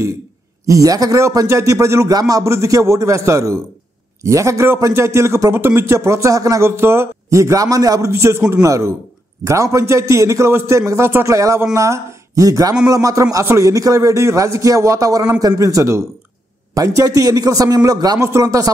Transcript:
ఈ ఏకగ్రీవ పంచాయతీ ప్రజలు గ్రామ అభివృద్ధికే ఓటు వేస్తారు. ఏకగ్రీవ పంచాయతీలకు ప్రభుత్వం ఇచ్చే ప్రోత్సాహక నగదుతో ఈ గ్రామాన్ని అభివృద్ధి చేసుకుంటున్నారు. గ్రామ పంచాయతీ ఎన్నికలు వస్తే మిగతా చోట్ల ఎలా ఉన్నా ఈ గ్రామంలో మాత్రం అసలు ఎన్నికల వేడి, రాజకీయ వాతావరణం కనిపించదు. పంచాయతీ ఎన్నికల సమయంలో గ్రామస్తులంతా